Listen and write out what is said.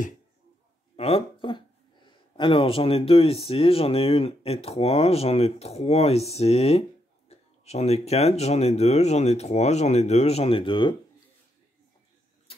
Hop. Alors, j'en ai deux ici, j'en ai une et trois, j'en ai trois ici, j'en ai quatre, j'en ai deux, j'en ai trois, j'en ai deux, j'en ai deux.